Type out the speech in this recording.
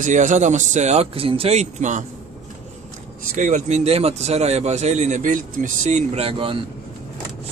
Siia sadamasse hakkasin sõitma, siis kõigepealt mind ehmatas ära juba selline pilt, mis siin praegu on.